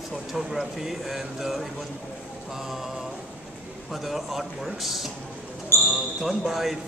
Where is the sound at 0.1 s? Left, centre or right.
Centre.